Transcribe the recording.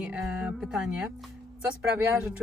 Pytanie, co sprawia, że